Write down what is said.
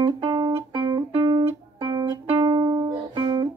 (no speech)